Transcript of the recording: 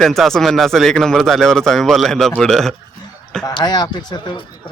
त्यांचं असं म्हणणं असेल, एक नंबर झाल्यावरच आम्ही बोलायला पुढं. आहे अपेक्षा तर.